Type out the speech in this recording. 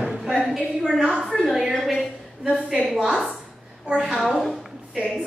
But if you are not familiar with the fig wasp or how figs